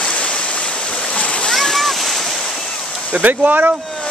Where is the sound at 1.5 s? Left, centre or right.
Centre.